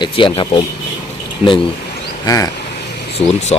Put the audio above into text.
เชียนครับผม 1502